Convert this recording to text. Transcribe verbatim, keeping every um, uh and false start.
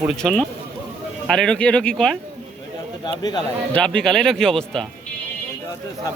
পরিচ্ছন্ন। আর এটা কি, এটা কি কয়? ডাবরি কালাই। এটা কি অবস্থা?